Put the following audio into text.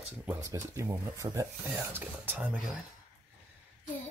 Well, I suppose it's been warming up for a bit. Yeah, let's get that timer going. Yeah.